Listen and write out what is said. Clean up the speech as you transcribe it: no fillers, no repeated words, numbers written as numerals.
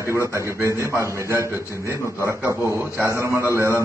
కూడా తగ్గిపోయింది, మాకు మెజారిటీ వచ్చింది, నువ్వు దొరక్కపోవు, శాసనమండలి లేదా.